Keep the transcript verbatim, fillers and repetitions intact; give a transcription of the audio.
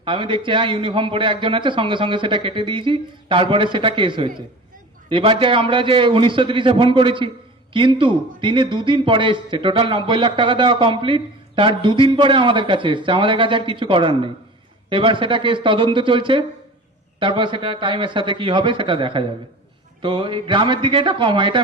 আমি দেখছি হ্যাঁ, ইউনিফর্ম পরে একজন আছে, সঙ্গে সঙ্গে সেটা কেটে দিয়েছি, তারপরে সেটা কেস হয়েছে। এবার যে আমরা যে উনিশশো তিরিশে ফোন করেছি, কিন্তু তিনি দুদিন পরে এসছে। টোটাল নব্বই লাখ টাকা দেওয়া কমপ্লিট, তার দুদিন পরে আমাদের কাছে এসছে। আমাদের কাছে আর কিছু করার নেই। এবার সেটা কেস তদন্ত চলছে, তারপর সেটা টাইমের সাথে কি হবে সেটা দেখা যাবে। তো এই গ্রামের দিকে এটা কম হয়, এটা।